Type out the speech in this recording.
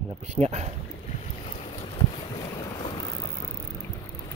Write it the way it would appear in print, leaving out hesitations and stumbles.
Lapis nga.